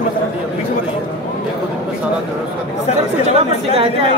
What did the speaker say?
Study अभी हो रही है, एक दो दिन में सारा जो है उसका निकल। सर, कुछ जगह पर शिकायतें आई।